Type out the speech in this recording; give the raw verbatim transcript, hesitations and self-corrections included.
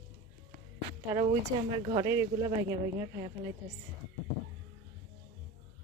তারা ওই যে আমার ঘরের এগুলো ভাঙা ভাঙা খাইয়া ফেলাইতেছে।